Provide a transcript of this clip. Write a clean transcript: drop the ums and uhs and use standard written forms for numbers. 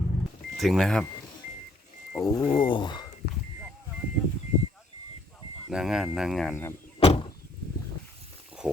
ถึงแล้วครับ โอ้ หน้างานหน้างานครับ